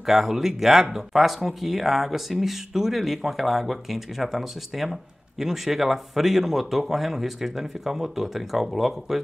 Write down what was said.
O carro ligado faz com que a água se misture ali com aquela água quente que já está no sistema e não chega lá fria no motor, correndo o risco de danificar o motor, trincar o bloco, coisa.